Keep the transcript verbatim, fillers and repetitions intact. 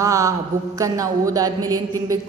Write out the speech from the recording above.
ಆ ಬುಕ್ಕನ್ನು ಓದಾದ್ಮೇಲೆ ಏನು ತಿನ್ನಬೇಕು?